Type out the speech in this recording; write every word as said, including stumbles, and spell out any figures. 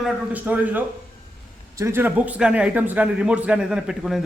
ఉన్నటువంటి స్టోరేజ్లో చిన్న చిన్న బుక్స్ కానీ, ఐటమ్స్ కానీ, రిమోట్స్ కానీ ఏదైనా పెట్టుకునేందుకు.